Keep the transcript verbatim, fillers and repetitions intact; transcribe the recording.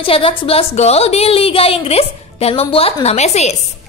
Mencetak sebelas gol di Liga Inggris dan membuat enam assist.